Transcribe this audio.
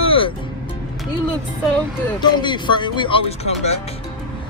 Good. You look so good. Don't be frightened. We always come back.